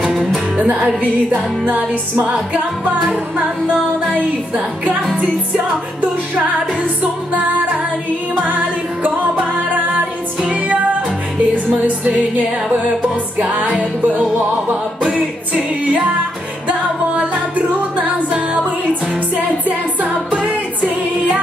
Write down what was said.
На вид она весьма коварна, но наивна, как дитё. Душа безумно ранима, легко поранить ее. Из мысли не выпускает былого бытия. Довольно трудно забыть все те события.